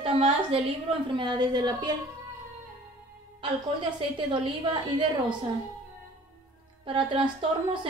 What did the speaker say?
Más del libro Enfermedades de la piel. Alcohol de aceite de oliva y de rosa. Para trastornos.